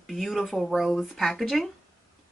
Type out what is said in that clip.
Beautiful rose packaging.